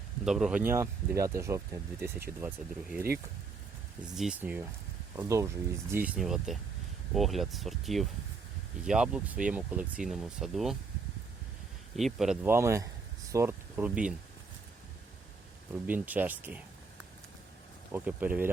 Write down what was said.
Доброго дня, 9 жовтня 2022 рік. Продовжую здійснювати огляд сортів яблук в своєму колекційному саду. І перед вами сорт Рубін. Рубін чешський. Поки перевіряю.